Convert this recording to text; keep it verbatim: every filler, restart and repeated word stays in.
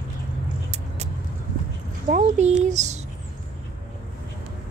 Wallabies.